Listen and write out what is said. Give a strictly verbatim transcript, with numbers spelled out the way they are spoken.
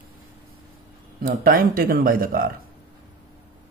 Now time taken by the car.